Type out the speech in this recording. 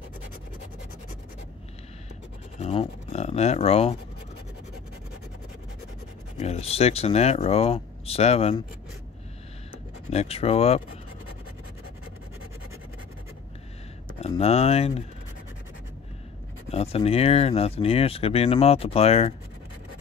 No, not in that row. We got a 6 in that row. 7. Next row up. A 9. Nothing here, nothing here. It's going to be in the multiplier.